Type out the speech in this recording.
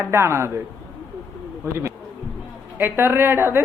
ആണോ അത്? ഒരു മിനിറ്റ്. എത്ര രൂപയുടെ അത്?